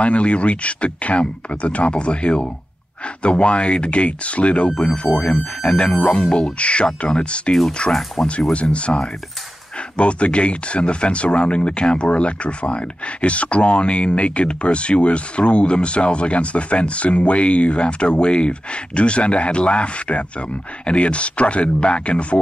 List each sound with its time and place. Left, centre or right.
0.0 s speech: left
4.6 s speech: centre
6.6 s speech: left